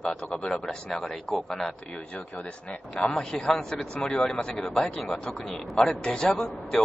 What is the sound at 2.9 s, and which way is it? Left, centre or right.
A man's voice, centre.